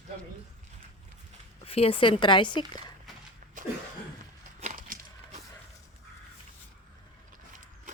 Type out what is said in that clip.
14,30.